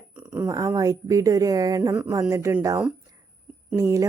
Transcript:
ആ white Bede ഒരു 7 എണ്ണം വന്നിട്ടുണ്ടാവും. നീല.